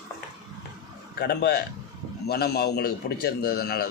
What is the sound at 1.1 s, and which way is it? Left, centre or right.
A man's voice, left.